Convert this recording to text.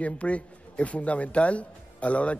Siempre es fundamental a la hora.